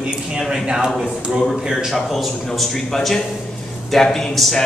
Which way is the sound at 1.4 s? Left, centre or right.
Centre.